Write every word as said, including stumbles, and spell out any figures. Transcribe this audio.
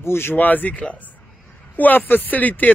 Bourgeoisie class, who have facilitated.